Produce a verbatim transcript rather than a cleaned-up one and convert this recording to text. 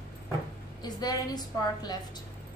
Is there any spark left?